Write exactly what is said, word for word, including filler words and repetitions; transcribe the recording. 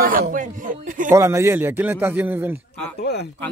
Hola, Nayeli, ¿a quién le está haciendo infeliz? A todas.